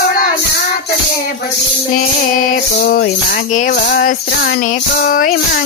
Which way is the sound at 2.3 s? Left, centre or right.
Left.